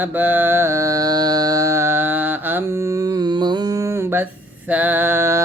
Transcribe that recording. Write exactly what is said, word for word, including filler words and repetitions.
হাবাআম মুনবাসসা।